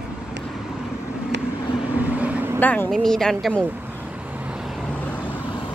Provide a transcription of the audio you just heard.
ดั้งไม่มีดันจมูก